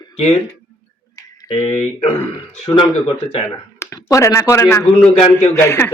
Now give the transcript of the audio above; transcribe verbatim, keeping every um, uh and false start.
কে এই সুনাম কেউ করতে চায় না, করে না, করে না। গুণগান কেউ গাইতে।